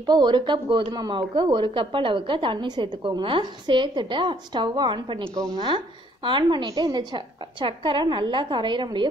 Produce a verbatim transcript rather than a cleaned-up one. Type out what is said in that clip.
இப்போ ஒரு கப் கோதுமை மாவுக்கு ஒரு கப் அளவுக்கு தண்ணி சேர்த்துக்கோங்க. சேர்த்துட்டு ஸ்டவ்வை ஆன் பண்ணிக்கோங்க. ஆன் பண்ணிவிட்டு இந்த ச சர்க்கரை நல்லா கரையிற முடியும்.